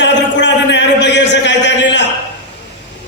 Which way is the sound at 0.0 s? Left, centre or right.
Left.